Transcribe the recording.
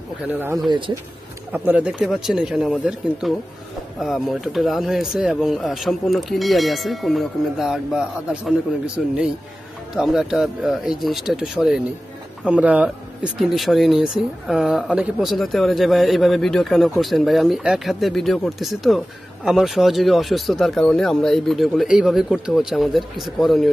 ওখানে রান হয়েছে। আপনারা দেখতে পাচ্ছেন এখানে আমাদের কিন্তু মনিটরটি রান হয়েছে এবং সম্পূর্ণ ক্লিয়ারই আছে, কোনো রকমের দাগ বা আদার্স অন্য কোনো কিছু নেই। তো আমরা একটা এই জিনিসটা একটু সরিয়ে নিই। আমরা স্ক্রিনটি সরিয়ে নিয়েছি। অনেকে প্রশ্ন থাকতে পারে যে ভাই এইভাবে ভিডিও কেন করছেন? ভাই আমি এক হাতে ভিডিও করতেছি, তো আমার সহযোগী অসুস্থতার কারণে আমরা এই ভিডিওগুলো এইভাবেই করতে হচ্ছে, আমাদের কিছু করণীয়।